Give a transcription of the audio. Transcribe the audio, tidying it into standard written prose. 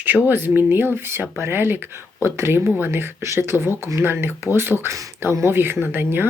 Що змінився перелік отримуваних житлово-комунальних послуг та умов їх надання.